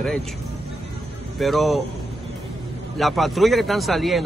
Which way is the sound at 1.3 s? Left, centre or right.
Centre.